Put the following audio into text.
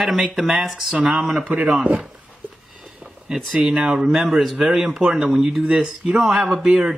How to make the mask, so now I'm going to put it on. Let's see, now remember, it's very important that when you do this, you don't have a beard.